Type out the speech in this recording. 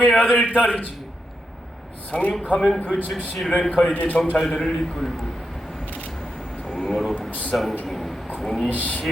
아들 딸이지. 상륙하면 그 즉시 렌카에게 정찰대를 이끌고 동로로 북상 중인 고니시.